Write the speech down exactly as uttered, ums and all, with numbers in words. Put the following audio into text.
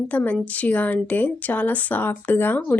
ఎంత మంచిగా అంటే చాలా సాఫ్ట్గా.